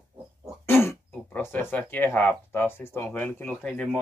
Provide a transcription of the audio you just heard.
O processo aqui é rápido, tá? Vocês estão vendo que não tem demora.